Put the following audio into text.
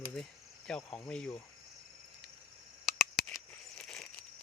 ดูสิเจ้าของไม่อยู่